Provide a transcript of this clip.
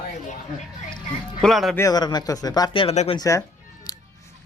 পোলাটার বিয়ে করার লাগতেছে, পার্টি এটা দেখবেন স্যার।